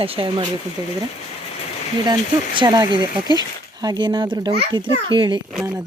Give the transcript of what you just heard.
Share ಮಾಡಬೇಕು ಅಂತ ಹೇಳಿದರೆ. ಗಿಡ ಅಂತೂ ಚೆನ್ನಾಗಿದೆ. ಓಕೆ, ಹಾಗೇನಾದರೂ ಡೌಟ್ ಇದ್ದರೆ ಕೇಳಿ, ನಾನು.